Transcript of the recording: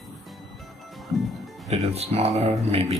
A little smaller, maybe